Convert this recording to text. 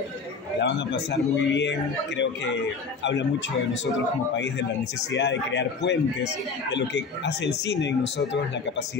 La van a pasar muy bien, creo que habla mucho de nosotros como país, de la necesidad de crear puentes, de lo que hace el cine en nosotros, la capacidad.